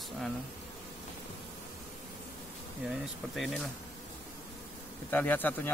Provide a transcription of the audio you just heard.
Anu. Ya, ini seperti inilah. Kita lihat satunya.